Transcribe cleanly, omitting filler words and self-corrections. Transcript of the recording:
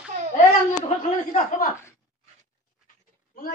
ए आं दखानाव थांलायनोसै दा।